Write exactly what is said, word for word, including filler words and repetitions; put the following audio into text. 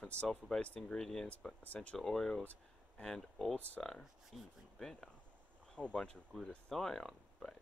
Sulfur-based ingredients, but essential oils, and also, even better, a whole bunch of glutathione-based.